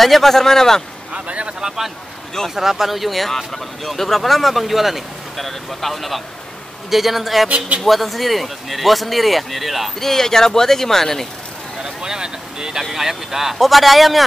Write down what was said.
Belanja pasar mana, Bang? Belanja pasar 8 ujung. Pasar 8 ujung ya. Pasar 8 ujung. Udah berapa lama Bang jualan nih? Sekitar ada 2 tahun lah, Bang. Jajanan buatan sendiri nih? Buatan sendiri. Buat sendiri ya? Buat sendiri lah. Jadi ya, cara buatnya gimana nih? Cara buatnya di daging ayam kita. Oh, pada ayamnya?